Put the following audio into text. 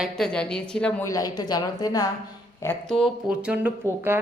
লাইটটা জ্বালিয়েছিলাম, ওই লাইটটা জ্বালাতে না এত প্রচণ্ড পোকা।